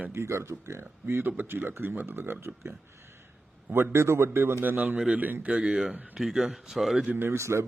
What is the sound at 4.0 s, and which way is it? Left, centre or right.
Speech, right.